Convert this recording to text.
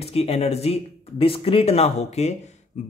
की energy discrete ना होके।